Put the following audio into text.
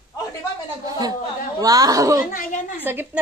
Oh, di ba may nag-uban pa? Wow! Ayan na, ayan na. Sagip na.